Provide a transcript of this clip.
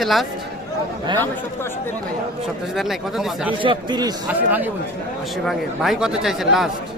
Last? 70 দেন নাই, কত দিচ্ছে? 230। 80 ভাঙে বলছি। 80 ভাঙে। ভাই কত চাইছেন লাস্ট?